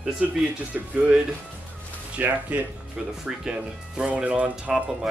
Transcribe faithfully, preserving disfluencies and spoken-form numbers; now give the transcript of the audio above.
This would be just a good jacket for the freaking throwing it on top of my